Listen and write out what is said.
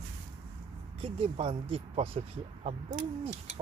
Cât de bandit poate să fie? Abia un mic.